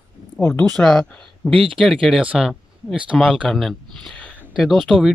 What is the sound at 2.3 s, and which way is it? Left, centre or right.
Speech, centre.